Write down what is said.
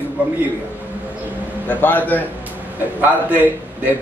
Su familia. De parte. De parte de.